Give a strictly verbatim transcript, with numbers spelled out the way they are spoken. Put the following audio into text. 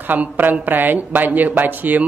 ខំប្រឹងប្រែងបែកញើសបែកឈាម។